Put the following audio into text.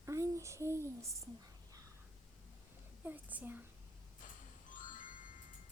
Aynı şeyi giysinler ya. Evet ya.